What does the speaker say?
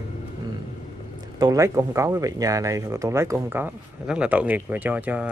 Toilet cũng không có quý vị, nhà này toilet cũng không có, rất là tội nghiệp cho.